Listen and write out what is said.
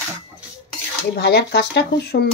এই ভাজার কাজটা খুব সুন্দর।